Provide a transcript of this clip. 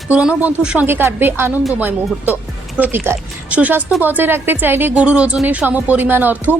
পুরনো বন্ধুর সঙ্গে কাটবে আনন্দময় মুহূর্ত। প্রতিকার: সুস্বাস্থ্য বজায় রাখতে চাইলে গরুর ওজনের সমপরিমাণ অর্থ।